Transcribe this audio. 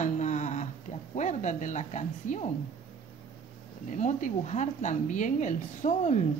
¿Te acuerdas de la canción? Podemos dibujar también el sol.